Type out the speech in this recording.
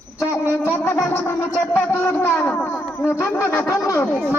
నేను చెప్పదలుచుకుంది చెప్పే తీరుతాను. నువ్వు తింటున్న తిండి.